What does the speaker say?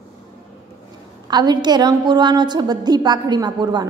આવી રીતે રંગ પૂરવાનો છે, બધી પાંખડીમાં પૂરવાનો.